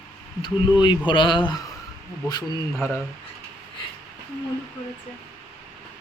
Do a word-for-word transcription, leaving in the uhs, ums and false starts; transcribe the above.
ধুলোয় ভরা বসুন্ধরা। মনে করেছে।